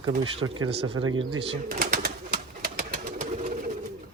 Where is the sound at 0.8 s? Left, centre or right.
Centre.